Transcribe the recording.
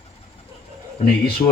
અને ઈશ્વર.